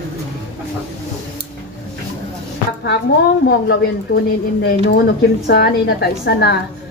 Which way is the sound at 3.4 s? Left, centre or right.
Left.